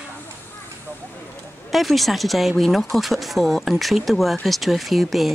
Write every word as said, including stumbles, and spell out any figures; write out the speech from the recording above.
Every Saturday we knock off at four and treat the workers to a few beers.